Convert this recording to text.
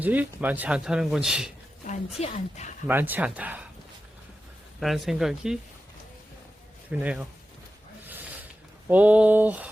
많지 않다는 건지. 많지 않다. 많지 않다 라는 생각이 드네요.